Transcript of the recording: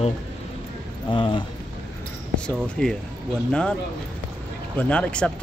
So here we're not accepting.